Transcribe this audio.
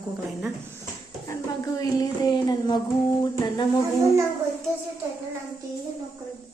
ಹೋಗಲ್ಲ ಇನ್ನು. ನನ್ನ ಮಗು ಇಲ್ಲಿದೆ, ನನ್ನ ಮಗು, ನನ್ನ ಮಗು. ನಂಗೆ ಗೊತ್ತಿಸುತ್ತೆ, ನಾನು ಟಿವಿ ನೋಡ್ಕೊಂಡು.